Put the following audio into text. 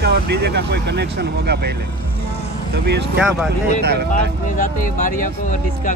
और डीजे का कोई कनेक्शन होगा पहले, तभी इसको क्या बात है। पास में जाते हैं बारिया को और इसका।